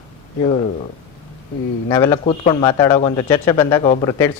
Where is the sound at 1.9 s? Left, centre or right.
Centre.